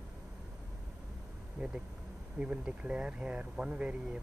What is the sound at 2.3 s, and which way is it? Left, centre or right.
Speech, centre.